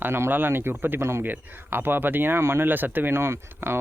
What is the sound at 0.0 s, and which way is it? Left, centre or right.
Speech, right.